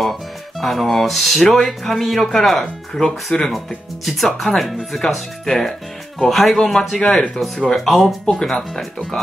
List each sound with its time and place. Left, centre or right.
0.0 s music: centre
1.5 s speech: centre